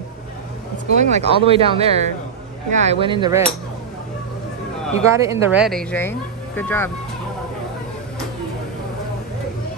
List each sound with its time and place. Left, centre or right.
0.9 s speech: right
5.1 s speech: centre